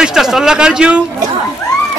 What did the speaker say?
वरिष्ठ सल्लाहकारज्यू।